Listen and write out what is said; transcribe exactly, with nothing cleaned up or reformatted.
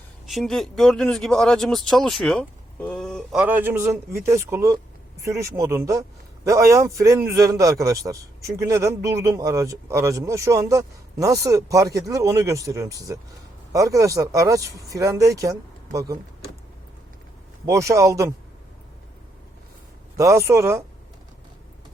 Şimdi gördüğünüz gibi aracımız çalışıyor. Ee, aracımızın vites kolu sürüş modunda ve ayağım frenin üzerinde arkadaşlar. Çünkü neden? Durdum aracı, aracımla. Şu anda nasıl park edilir onu gösteriyorum size. Arkadaşlar, araç frendeyken bakın boşa aldım. Daha sonra.